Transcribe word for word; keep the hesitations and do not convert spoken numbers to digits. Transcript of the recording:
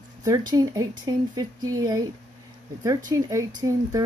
thirteen, eighteen, fifty-eight, thirteen, eighteen, thirty.